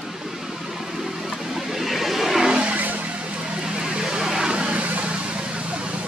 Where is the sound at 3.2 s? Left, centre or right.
Right.